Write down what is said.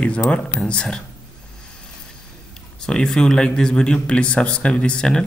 Is our answer. So if you like this video, please subscribe this channel.